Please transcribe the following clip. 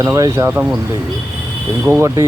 80% ఉంది. ఇంకొకటి.